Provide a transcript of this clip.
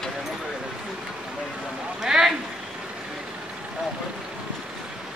En el nombre de Jesús. Amén. Amén. Vamos.